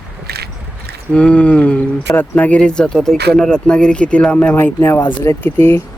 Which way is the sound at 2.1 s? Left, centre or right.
Left.